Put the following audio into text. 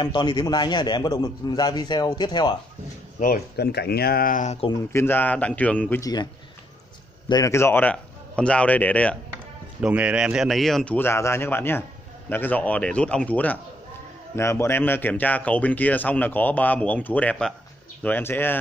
Em Tony Tiến một like nhé, để em có động lực ra video tiếp theo ạ. Rồi, cận cảnh cùng chuyên gia Đặng Trường quý chị này. Đây là cái giọ đấy ạ. Con dao đây để đây ạ. Đồ nghề này em sẽ lấy con chúa già ra nhé các bạn nhé. Là cái giọ để rút ong chúa đấy ạ. Là bọn em kiểm tra cầu bên kia xong là có ba mủ ong chúa đẹp ạ. Rồi em sẽ.